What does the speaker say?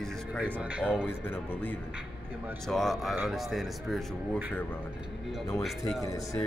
Jesus Christ. I've always been a believer. So I understand the spiritual warfare around it. No one's taking it serious.